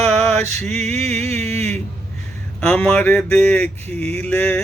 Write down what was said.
হাসি আমারে দেখিলে।